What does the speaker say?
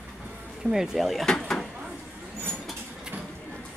Come here, Azalea.